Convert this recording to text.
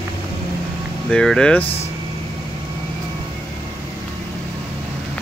There it is.